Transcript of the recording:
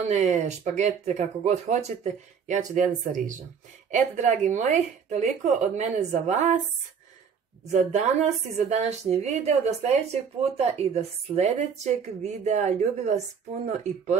Špagete, kako god hoćete, ja ću da jedem sa rižom. Eto, dragi moji, toliko od mene za vas, za danas i za današnji video. Do sledećeg puta i do sledećeg videa. Ljubim vas puno i pozdrav.